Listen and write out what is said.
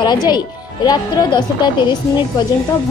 କରାଯାଇ ରାତ୍ର 10ଟା 30 ମିନିଟ୍ ପର୍ଯ୍ୟନ୍ତ।